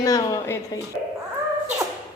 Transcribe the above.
ના એ થઈ.